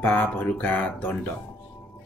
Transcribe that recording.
पापहरूका दण्ड।